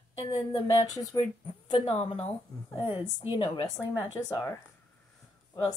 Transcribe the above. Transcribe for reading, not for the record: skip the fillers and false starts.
And then the matches were phenomenal, as you know, wrestling matches are. Well,